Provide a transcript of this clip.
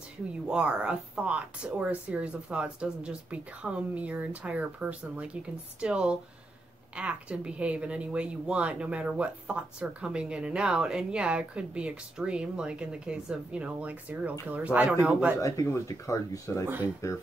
Who you are. A thought or a series of thoughts doesn't just become your entire person. Like, you can still act and behave in any way you want, no matter what thoughts are coming in and out. And yeah, it could be extreme, like in the case of, you know, like serial killers. Well, I don't know, but I think it was Descartes who said, I think,